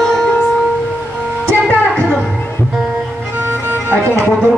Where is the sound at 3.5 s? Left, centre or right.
Right.